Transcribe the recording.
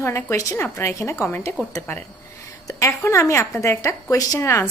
ধরনের কোয়েশ্চেন আপনারা এখানে কমেন্টে করতে পারেন। তো এখন আমি আপনাদের একটা কোয়েশ্চেনের আনসার।